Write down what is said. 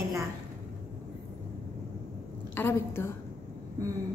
Arabic to.